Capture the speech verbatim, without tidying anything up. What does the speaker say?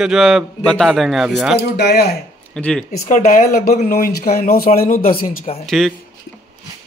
जो है बता देंगे अभी। इसका जो डाया है जी, इसका डाया लगभग नौ इंच का है, नौ साढ़े नौ दस इंच का है। ठीक।